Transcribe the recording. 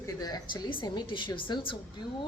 இது actually semi tissue silk. So.